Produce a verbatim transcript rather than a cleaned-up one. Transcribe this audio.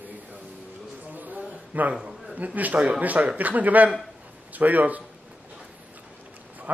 ניין, נישט א יאר, נישט א יאר. איך בין געווען צוויי יאר.